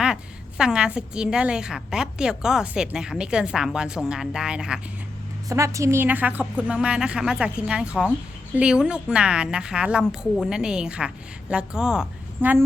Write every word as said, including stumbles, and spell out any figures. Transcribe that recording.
ารถสั่งงานสกรีนได้เลยค่ะ แป๊บเดียวก็เสร็จนะคะ ไม่เกิน สาม วันส่งงานได้นะคะ สำหรับทีมนี้นะคะ ขอบคุณมากๆนะคะ มาจากทีมงานของหลิวหนุกนานนะคะลำพูนนั่นเองค่ะ แล้วก็งาน